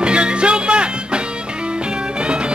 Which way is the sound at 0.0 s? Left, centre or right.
Right.